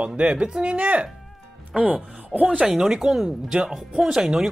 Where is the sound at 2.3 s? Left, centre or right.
Centre.